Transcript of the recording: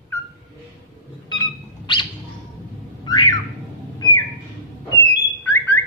(no speech)